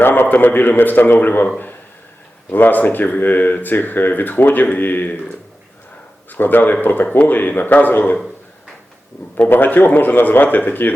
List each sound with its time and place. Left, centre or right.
0.0 s speech: left
2.5 s speech: left
6.3 s speech: left
9.5 s speech: left